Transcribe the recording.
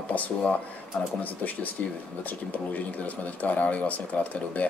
Zápasu a nakonec je to štěstí ve třetím prodloužení, které jsme teďka hráli vlastně v krátké době.